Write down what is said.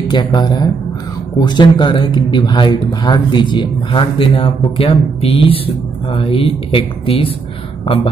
क्या कह रहा है क्वेश्चन, कह रहा है कि डिवाइड, भाग दीजिए। भाग देना आपको क्या, 20 बाई 31। अब।